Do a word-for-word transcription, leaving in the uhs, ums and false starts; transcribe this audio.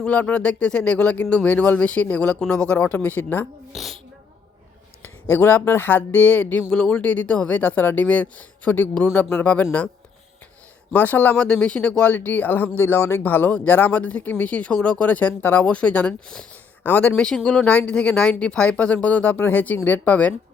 এগুলো আপনারা দেখতেছেন, এগুলো কিন্তু ম্যানুয়াল মেশিন, এগুলো কোনো প্রকার অটো মেশিন না। এগুলো আপনার হাত দিয়ে ডিমগুলো উল্টিয়ে দিতে হবে, তাছাড়া ডিমের সঠিক ভ্রূণ আপনারা পাবেন না। মাশাআল্লাহ, আমাদের মেশিনের কোয়ালিটি আলহামদুলিল্লাহ অনেক ভালো। যারা আমাদের থেকে মেশিন সংগ্রহ করেছেন তারা অবশ্যই জানেন আমাদের মেশিনগুলো নাইনটি থেকে ninety five percent পর্যন্ত আপনারা হ্যাচিং রেট পাবেন।